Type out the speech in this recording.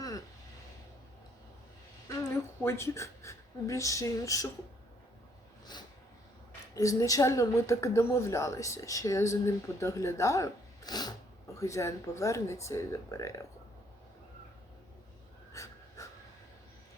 Не хочу більше іншого. Изначально ми так і домовлялися, що я за ним подоглядаю, а хазяїн повернеться і забере його.